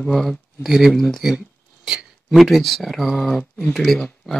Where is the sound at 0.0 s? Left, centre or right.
Centre.